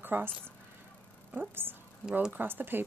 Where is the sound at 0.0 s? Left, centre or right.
Right.